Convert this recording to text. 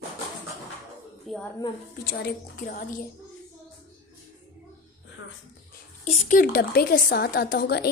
यार मैं बेचारे को गिरा दिया। हाँ, इसके डब्बे के साथ आता होगा।